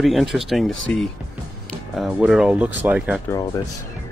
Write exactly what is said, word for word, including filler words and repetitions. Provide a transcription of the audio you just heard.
Pretty interesting to see uh, what it all looks like after all this.